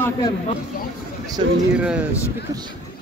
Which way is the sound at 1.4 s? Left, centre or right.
Right.